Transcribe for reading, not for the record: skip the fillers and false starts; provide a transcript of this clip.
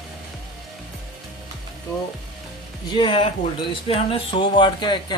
तो ये है होल्डर, इस पर हमने 100 वाट का एक